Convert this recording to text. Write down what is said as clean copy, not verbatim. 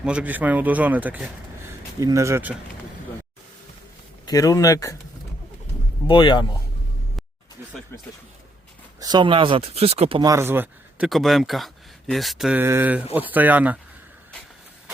Może gdzieś mają odłożone takie inne rzeczy. Kierunek Bojano. Jesteśmy. Są nazad, wszystko pomarzłe, tylko BMK jest odtajana.